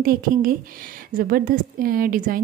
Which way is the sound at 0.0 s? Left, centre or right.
Right.